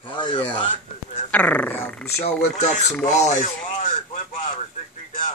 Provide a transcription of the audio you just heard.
Hell yeah. Yeah, Michelle whipped up some walleye.